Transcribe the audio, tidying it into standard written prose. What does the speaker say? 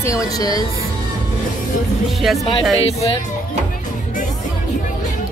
Sandwiches. Just My because favorite.